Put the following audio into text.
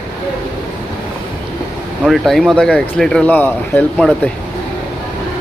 ನೋಡಿ, ಟೈಮ್ ಆದಾಗ ಎಕ್ಸ್ಲೇಟರ್ ಎಲ್ಲ ಹೆಲ್ಪ್ ಮಾಡುತ್ತೆ.